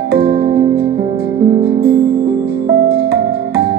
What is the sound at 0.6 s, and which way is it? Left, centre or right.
Music, right.